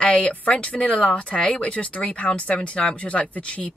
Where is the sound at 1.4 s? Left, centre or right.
Left.